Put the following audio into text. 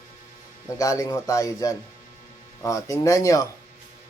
Nanggaling ho tayo dyan. Oh, tingnan nyo.